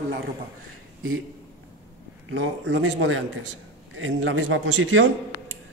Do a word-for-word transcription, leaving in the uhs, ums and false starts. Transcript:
La ropa. Y lo, lo mismo de antes, en la misma posición.